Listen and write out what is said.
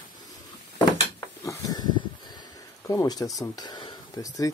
Cam ăștia sunt pestriții.